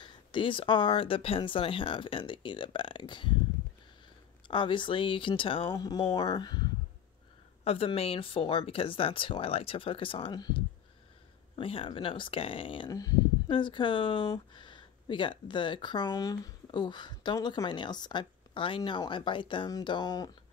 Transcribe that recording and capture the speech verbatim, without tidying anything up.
These are the pins that I have in the Ita bag. Obviously, you can tell more of the main four because that's who I like to focus on. We have Inosuke and Nezuko. We got the chrome. Ooh, don't look at my nails. I, I know I bite them. Don't.